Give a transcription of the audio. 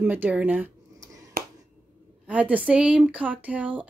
Moderna. I had the same cocktail.